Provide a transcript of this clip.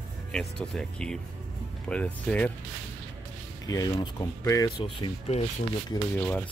Estos de aquí puede ser. Aquí hay unos con peso, sin peso. Yo quiero llevar